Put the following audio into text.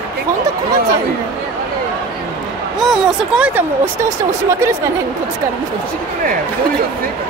本当困っちゃうよね。もうそこまでもう押して押して押しまくるしかないの、こっちからも。不思議とね、そういう性格。